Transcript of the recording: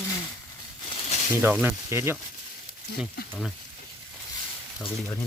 นี่ดอกหนึ่งเจ๊เยอะ นี่ดอกหนึ่ง ดอกเดียวนี่